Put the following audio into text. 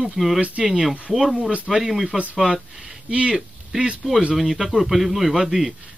Доступную растениям форму, растворимый фосфат. И при использовании такой поливной воды